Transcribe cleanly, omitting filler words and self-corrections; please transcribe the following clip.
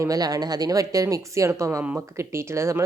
അതിന് പറ്റിയൊരു മിക്സിയാണ് ഇപ്പോൾ നമുക്ക് കിട്ടിയിട്ടുള്ളത്. നമ്മൾ.